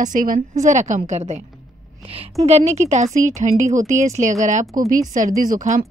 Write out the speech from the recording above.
Seven जरा कम कर दें। गन्ने की तासीर ठंडी होती है, इसलिए अगर आपको भी सर्दी जुकाम।